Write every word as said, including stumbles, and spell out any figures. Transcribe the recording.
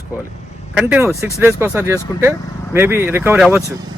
Continue six డేస్కి ఒకసారి చేసుకుంటే మేబీ రికవరీ అవ్వచ్చు.